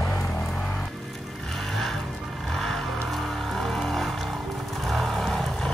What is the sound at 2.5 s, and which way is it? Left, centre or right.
Vehicle, centre.